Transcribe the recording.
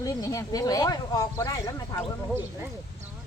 ลิ้นนี่แห้งเปียกเลย โอ้ยออกบ่ได้แล้วแม่เฒ่าเอ้ยมันเจ็บแล้ว